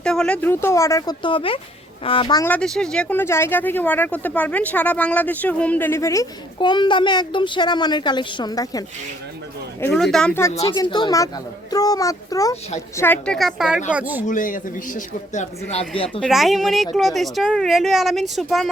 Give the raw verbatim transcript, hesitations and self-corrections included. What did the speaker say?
হলে দ্রুত অর্ডার করতে হবে। আহ, বাংলাদেশের যে কোনো জায়গা থেকে অর্ডার করতে পারবেন, সারা বাংলাদেশে হোম ডেলিভারি। কম দামে একদম সেরা মানের কালেকশন। দেখেন, এগুলোর দাম থাকছে কিন্তু মাত্র মাত্র ষাট টাকা পার গজ। আপু ভুলে গেছে, বিশ্বাস করতে পারতেছে না আজকে এত। রাহিমণি cloth store, railway আলামিন সুপার।